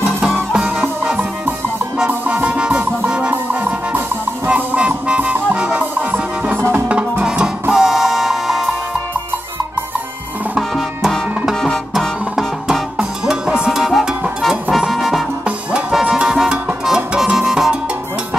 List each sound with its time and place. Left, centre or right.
0.5 s music: centre
4.5 s music: right; by 8.6 s centre
11.0 s music: centre
15.9 s music: centre